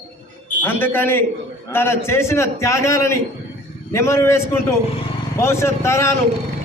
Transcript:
అందుకని తన చేసిన త్యాగాలని నెమరు వేసుకుంటూ భవిష్యత్ తరాలు.